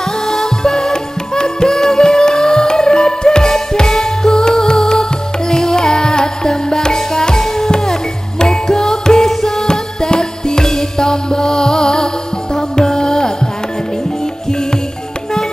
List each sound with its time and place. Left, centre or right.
0.3 s music: centre
1.3 s music: left